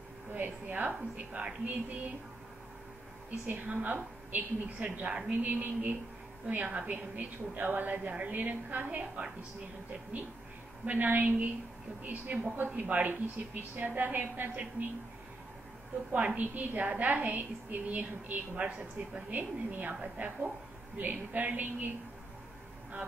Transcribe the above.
तो ऐसे आप इसे काट लीजिए। इसे हम अब एक मिक्सर जार में ले लेंगे। तो यहाँ पे हमने छोटा वाला जार ले रखा है और इसमें हम चटनी बनाएंगे, क्योंकि इसमें बहुत ही बारीकी से पिस जाता है अपना चटनी। तो क्वांटिटी ज़्यादा है, इसके लिए हम एक बार सबसे पहले धनिया पत्ता को ब्लेंड कर लेंगे। आप